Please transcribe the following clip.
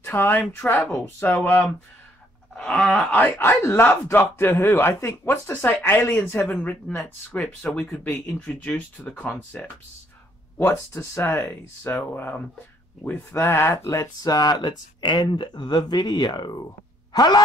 Time travel. So I love Doctor Who. I think, what's to say aliens haven't written that script so we could be introduced to the concepts? What's to say? So with that, let's end the video. Hello!